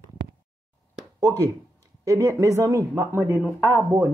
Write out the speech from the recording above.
Ok, ebyen mezanmi, m ap mande nou abòne.